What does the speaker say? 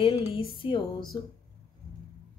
Delicioso.